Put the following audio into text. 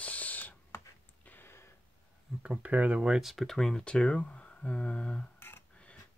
And compare the weights between the two.